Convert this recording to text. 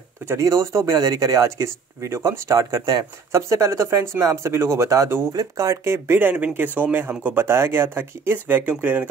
तो चलिए दोस्तों, बिना देरी करे आज की इस वीडियो को हम स्टार्ट करते हैं। सबसे पहले तो फ्रेंड्स मैं आप सभी लोगों को बता दूं, फ्लिपकार्ट के bid and win के शो में हमको बताया गया था कि इस वैक्यूम क्लीनर का